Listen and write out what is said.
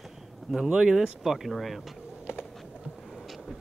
And then look at this fucking ramp.